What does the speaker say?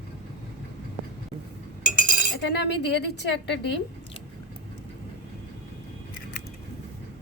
এখানে আমি দিয়ে দিচ্ছি একটা ডিম।